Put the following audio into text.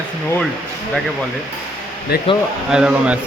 Old যাকে বলে। দেখো, এরকম।